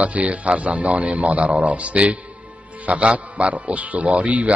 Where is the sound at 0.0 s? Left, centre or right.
Right.